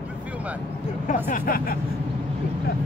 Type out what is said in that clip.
Midfield man.